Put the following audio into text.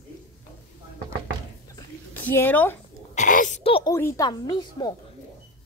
Quiero esto ahorita mismo.